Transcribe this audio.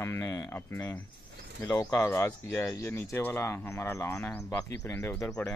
हमने अपने व्लॉग का आगाज़ किया है। ये नीचे वाला हमारा लान है, बाकी परिंदे उधर पड़े हैं।